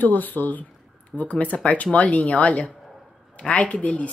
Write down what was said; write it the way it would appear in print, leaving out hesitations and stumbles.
Gostoso. Vou comer essa parte molinha, olha. Ai, que delícia.